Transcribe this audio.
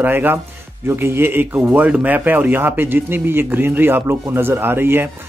आएगा, जो कि ये एक वर्ल्ड मैप है। और यहाँ पे जितनी भी ये ग्रीनरी आप लोग को नजर आ रही है,